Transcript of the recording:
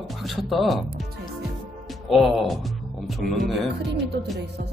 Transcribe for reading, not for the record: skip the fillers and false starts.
꽉 찼다. 차 있어요. 엄청 넣네. 크림이 또 들어있어서.